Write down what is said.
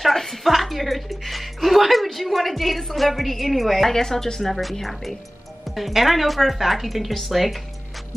Shots fired. Why would you want to date a celebrity anyway? I guess I'll just never be happy. And I know for a fact you think you're slick.